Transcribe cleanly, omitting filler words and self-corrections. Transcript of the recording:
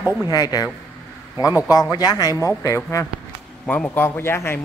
42 triệu. Mỗi một con có giá 21 triệu ha. Mỗi một con có giá 21.